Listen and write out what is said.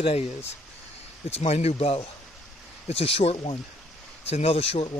Today is. It's my new bow. It's a short one. It's another short one.